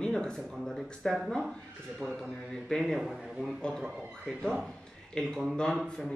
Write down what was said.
Que es el condón externo, que se puede poner en el pene o en algún otro objeto. El condón femenino.